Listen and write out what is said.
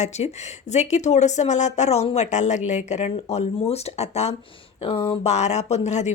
कदाचित, जे की थोडंसं मला आता रॉंग वाटायला लागलं आहे, कारण ऑलमोस्ट आता 12-15 दिवस.